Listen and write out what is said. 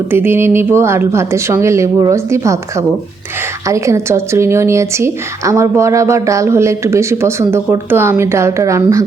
প্রতিদিনই নিব, আর ভাতের সঙ্গে লেবুর রস দিয়ে ভাত খাবো। আর এখানে চচ্চড়ি নিয়েও নিয়েছি। আমার বর আবার ডাল হলে একটু বেশি পছন্দ করতো, আমি ডালটা রান্না।